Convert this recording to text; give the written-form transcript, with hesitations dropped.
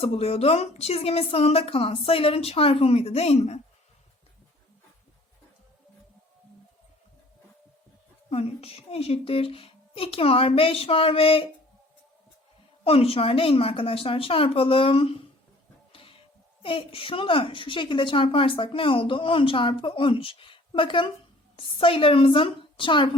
Buluyordum? Çizgimin sağında kalan sayıların çarpımıydı değil mi? 13 eşittir. 2 var, 5 var ve 13 var değil mi arkadaşlar? Çarpalım. Şunu da şu şekilde çarparsak ne oldu? 10 çarpı 13. Bakın sayılarımızın çarpımı.